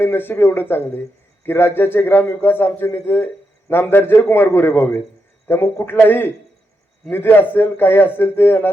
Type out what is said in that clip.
नशीब एवढं चांगले की राज्याचे ग्रामविकास आमचे नेते नामदार जयकुमार गोरेभाऊ आहेत. त्यामुळे कुठलाही निधी असेल, काही असेल ते येणार.